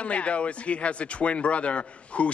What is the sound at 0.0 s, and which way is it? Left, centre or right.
Speech, left.